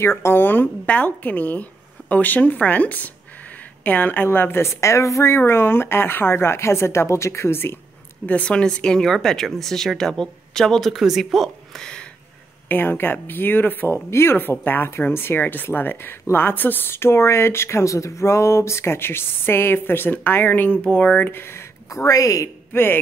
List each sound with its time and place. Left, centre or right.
0.0 s speech: left
0.8 s speech: left
5.4 s speech: left
8.3 s speech: left; by 11.8 s centre
11.8 s a sound: centre
12.6 s speech: left
13.9 s speech: left
21.2 s speech: left
21.8 s speech: left